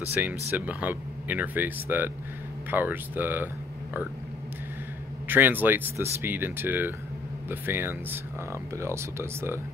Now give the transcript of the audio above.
The same SimHub interface that powers the, or translates the speed into the fans, but it also does the